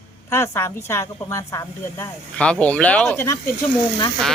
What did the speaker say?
ถ้า3วิชาก็ประมาณ3 เดือนได้ ครับผมแล้ว เขาจะนับเป็นชั่วโมงนะเขาจะ